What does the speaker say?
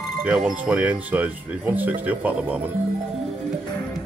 Yeah, 120 in, so he's 160 up at the moment.